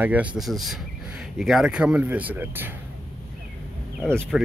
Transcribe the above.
I guess this is, you got to come and visit it. That is pretty.